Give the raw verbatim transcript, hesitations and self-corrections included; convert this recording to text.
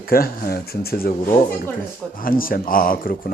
이렇게 예, 전체적으로 이렇게 한샘. 아, 그렇구나.